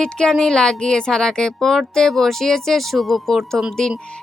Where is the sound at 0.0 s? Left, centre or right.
Centre.